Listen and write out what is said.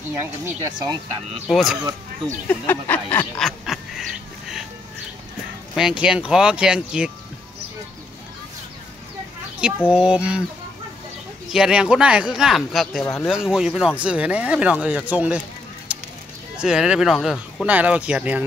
อิหยังก็มีแต่ 2 ตัน โอ้ เอารถตู้มันมาใส่เด้อ แมงแคงคอแคงจิก ขี้โปม เขียดแห้งคุณนายคืองามคักแต่ว่าเหลืองอีหัวอยู่พี่น้อง ซื้อให้แหน่พี่น้องเอ้ย อยากส่งเด้อ ซื้อให้แหน่เด้อพี่น้องเด้อ คุณนายลาวว่าเขียดแห้ง